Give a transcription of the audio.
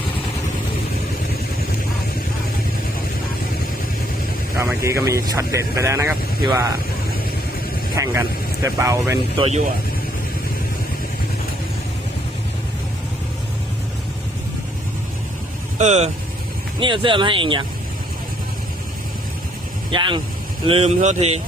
ก็เมื่อกี้ก็มีช็อตเด็ดไปแล้วนะครับ ที่ว่า แข่งกันแต่เป่าเป็นตัวยั่ว เออ นี่เอาเสื้อมาให้เองยัง ยัง ลืมโทษที